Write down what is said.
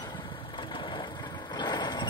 (no speech)